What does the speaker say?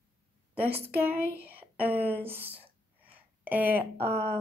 This guy is a